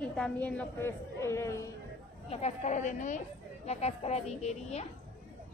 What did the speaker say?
Y también lo que es la cáscara de nuez, la cáscara de higuería.